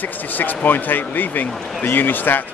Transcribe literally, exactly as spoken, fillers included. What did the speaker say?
sixty-six point eight leaving the Unistat.